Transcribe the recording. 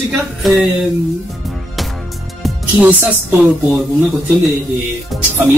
Quizás por una cuestión de familiar.